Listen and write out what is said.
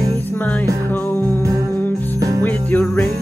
My hopes with your.